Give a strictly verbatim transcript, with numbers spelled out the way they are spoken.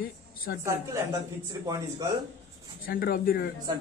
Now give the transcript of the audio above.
Circle. Circle and the fixed point is called Center of the.